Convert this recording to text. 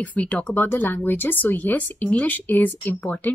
If we talk about the languages, so yes, English is important.